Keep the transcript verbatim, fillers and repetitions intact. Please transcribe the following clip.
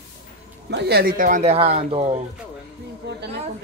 Nayeli, te van dejando. No importa, no es.